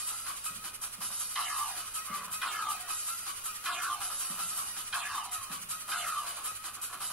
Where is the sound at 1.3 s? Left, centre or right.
Centre.